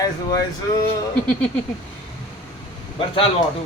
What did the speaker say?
वयसू. बरं, चाल बाबा तू.